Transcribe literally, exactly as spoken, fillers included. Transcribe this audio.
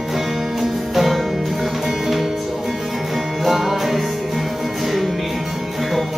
ฝันคงจบ หลายสิ่งที่มีคง